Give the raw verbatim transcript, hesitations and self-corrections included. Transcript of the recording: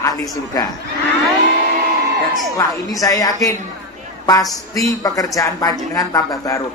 Ahli surga. Dan setelah ini saya yakin pasti pekerjaan panjenengan tambah baru.